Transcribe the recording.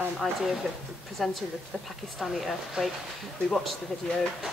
idea of presenting the Pakistani earthquake. We watched the video.